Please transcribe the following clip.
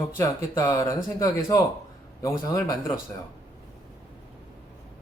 적지 않겠다라는 생각에서 영상을 만들었어요.